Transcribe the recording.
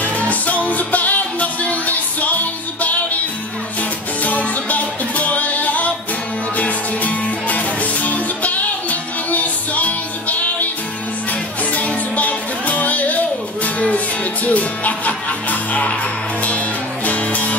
This song's about nothing, this song's about you. This song's about the boy I've been introduced to. This song's about nothing, this song's about you. This song's about the boy who introduced me to.